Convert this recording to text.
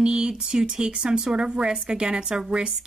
Need to take some sort of risk. Again, it's a risky